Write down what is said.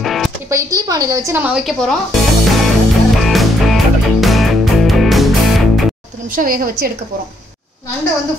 இப்போ இட்லி பானையில் வச்சு நம்ம வைக்க போகிறோம். 10 நிமிஷம் வேக வச்சு எடுக்க போகிறோம். நண்டை வந்து.